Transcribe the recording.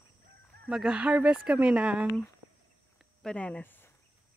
Mag-harvest kami ng bananas.